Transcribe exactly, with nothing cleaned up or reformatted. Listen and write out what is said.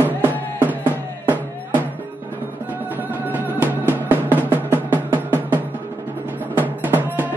(no speech)